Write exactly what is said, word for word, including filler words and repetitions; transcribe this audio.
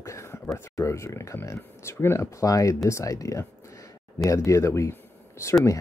of our throws are gonna come in. So we're gonna apply this idea, the idea that we certainly